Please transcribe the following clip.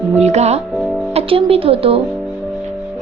मुलगा अचंबित होतो.